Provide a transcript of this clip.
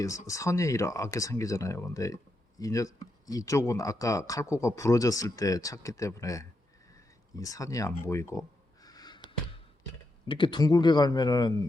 선이 이렇게 생기잖아요. 근데 이쪽은 아까 칼코가 부러졌을 때 쳤기 때문에 이 선이 안 보이고, 이렇게 둥글게 갈면은